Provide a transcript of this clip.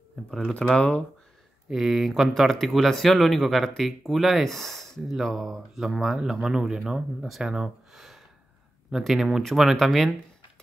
Por el otro lado, en cuanto a articulación, lo único que articula es los manubrios, ¿no? O sea, no tiene mucho. Bueno, y también.